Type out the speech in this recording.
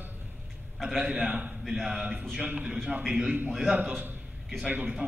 A través de la difusión de lo que se llama periodismo de datos, que es algo que estamos